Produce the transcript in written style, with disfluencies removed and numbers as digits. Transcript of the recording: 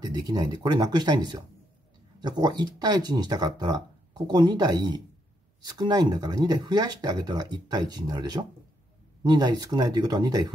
ってできないんで、これなくしたいんですよ。じゃあ、ここ1対1にしたかったら、ここ2台少ないんだから2台増やしてあげたら1対1になるでしょ。2台少ないということは2台。